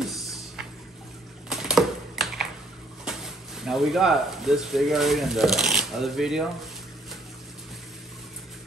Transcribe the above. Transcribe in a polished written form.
Now we got this figure already in the other video.